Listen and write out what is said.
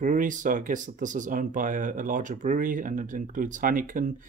Brewery. So I guess that this is owned by a larger brewery, and it includes Heineken,